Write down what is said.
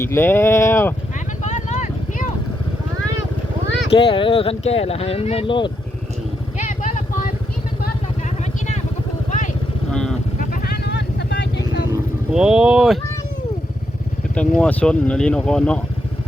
อีกแล้ว ให้มันเบิดโลดคิว แก้ เออ คันแก้ละให้มันหมดโลด แก้เบิดละปล่อยมันกินมันเบิดแล้วก็ให้มันกินน้ำมันก็ผูกไว้ กลับไปหานอนสบายใจสม โอ้ย เป็นตางัวชนอีหลีเนาะคอนเนาะ